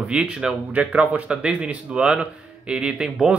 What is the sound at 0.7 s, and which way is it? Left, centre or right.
A man's voice, right.